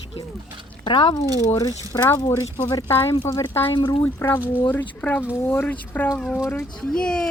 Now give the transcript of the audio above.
Праворуч, праворуч, повертаємо, повертаємо руль, праворуч, праворуч, праворуч. Є!